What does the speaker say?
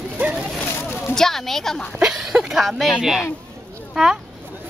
你叫阿妹干嘛？卡妹。啊？